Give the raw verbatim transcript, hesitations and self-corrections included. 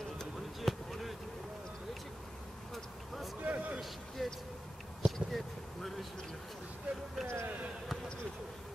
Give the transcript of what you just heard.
On iki, on üç. Şiddet. Şiddet. İşte bu be.